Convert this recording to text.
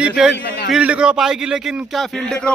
Field crop आएगी, लेकिन क्या फील्ड क्रॉप?